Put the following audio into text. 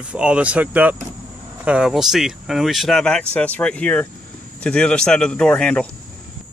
All this hooked up. We'll see. And then we should have access right here to the other side of the door handle.